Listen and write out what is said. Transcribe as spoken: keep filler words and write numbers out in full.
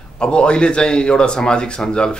अब अहिले चाहिँ एउटा सामाजिक सञ्जाल।